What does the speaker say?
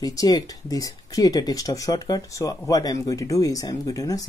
Checked this create a desktop shortcut. So what I'm going to do is I'm going to